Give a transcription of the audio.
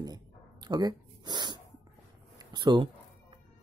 Okay, so.